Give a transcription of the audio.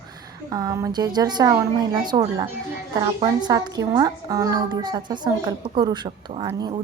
म्हणजे जर श्रावण महिना सोडला तर आपण 7 किंवा 9 दिवसाचा संकल्प करू शकतो. आणि.